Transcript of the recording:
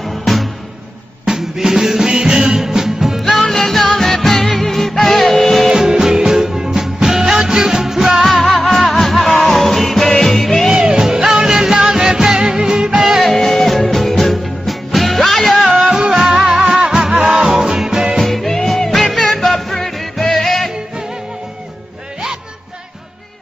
Lonely, lonely baby, don't you cry. Lonely, baby. Lonely, lonely baby, dry your eyes. Remember, pretty baby, everything will be.